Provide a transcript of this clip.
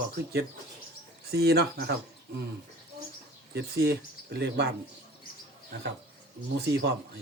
บอกคือ74เนาะนะครับ74เป็นเลขบ้าน นะครับหมู่4พร้อม